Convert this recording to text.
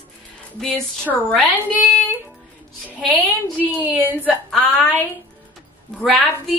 These trendy chain jeans. I grabbed